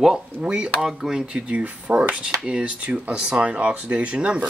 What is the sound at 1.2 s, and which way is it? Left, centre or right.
Speech, right.